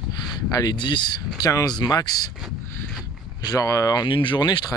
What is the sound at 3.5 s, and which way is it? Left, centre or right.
Speech, left.